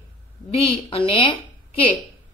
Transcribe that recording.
બી અને કે.